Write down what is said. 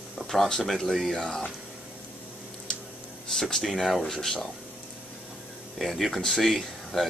Approximately 16 hours or so. And you can see that